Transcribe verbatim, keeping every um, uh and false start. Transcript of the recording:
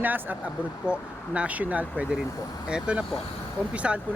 At abroad po, national pwede rin po. Eto na po, umpisahan po.